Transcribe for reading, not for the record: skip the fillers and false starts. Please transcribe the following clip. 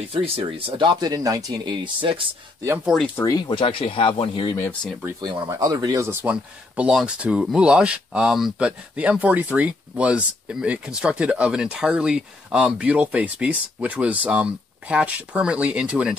3 series, adopted in 1986. The M43, which I actually have one here, you may have seen it briefly in one of my other videos. This one belongs to Mulaj, but the M43 was constructed of an entirely butyl facepiece, which was patched permanently into an